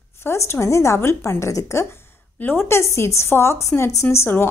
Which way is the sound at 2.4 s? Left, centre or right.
Left.